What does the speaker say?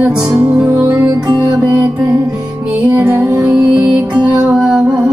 夏を浮かべて見えない川は。